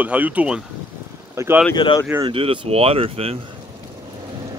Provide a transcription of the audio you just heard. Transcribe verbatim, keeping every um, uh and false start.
How you doing? I gotta get out here and do this water thing.